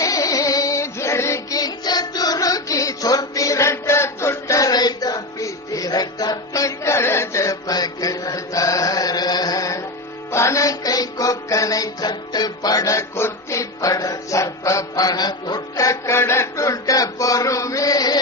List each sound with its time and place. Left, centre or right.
0.0 s music: left